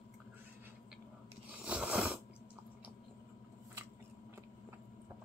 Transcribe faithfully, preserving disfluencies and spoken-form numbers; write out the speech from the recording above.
(no speech)